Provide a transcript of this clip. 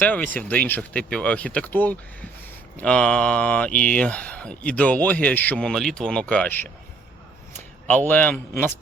Сервісів, до інших типів архітектур і ідеологія, що моноліт воно краще. Але насправді